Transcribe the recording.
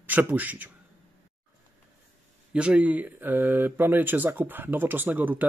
przepuścić. Jeżeli planujecie zakup nowoczesnego routera,